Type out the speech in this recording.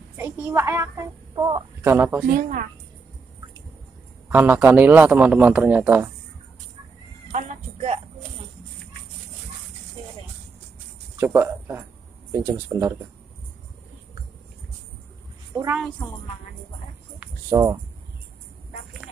Saiki iwake akeh kok. Ikan apa sih? Nila. Anakan nila teman-teman ternyata. Ana juga kuwi. Coba pinjam sebentar, Kak. Orang iso mangan iwak. So. Tapi.